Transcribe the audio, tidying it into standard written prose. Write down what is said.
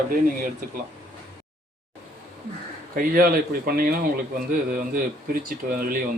அப்படியே நீங்கள் எடுத்துக்கலாம். கையால் இப்படி பண்ணிங்கன்னா உங்களுக்கு வந்து இது வந்து பிரிச்சுட்டு வெளியே வந்து.